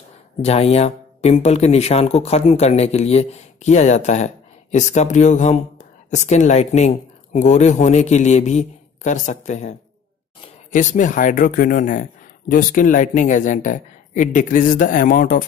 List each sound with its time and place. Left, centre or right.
0.4 s speech: left